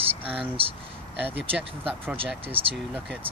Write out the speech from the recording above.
And the objective of that project is to look at